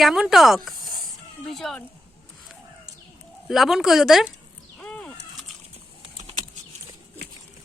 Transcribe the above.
কেমন টক? ভীষণ। লবণ কই ওদের?